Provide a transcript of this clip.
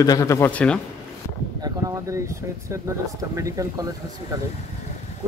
দেখাতে পারছি না। এখন আমাদের এই শহীদ সৈয়দ নজরুল ইসলাম মেডিকেল কলেজ হসপিটালে।